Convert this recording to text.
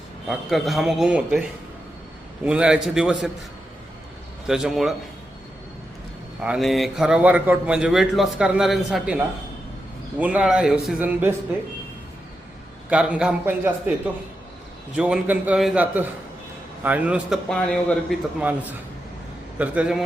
अख्खा घामाघूम होते. उन्हाळ्याचे दिवस आहेत त्याच्यामुळं. आणि खरा वर्कआउट म्हणजे वेट लॉस करणाऱ्यांसाठी ना उन्हाळा हे सीझन बेस्ट आहे, कारण घाम पण जास्त येतो, जेवण पण कमी जातं आणि नुसतं पाणी वगैरे पितात माणसं, तर त्याच्यामुळे.